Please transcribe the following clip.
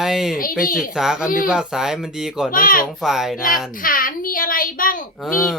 ไอ้นี่ ไปศึกษาคำพิพากษาให้มันดีก่อนทั้งสองฝ่าย หลัก นั่น ฐานมีอะไรบ้าง เออ มี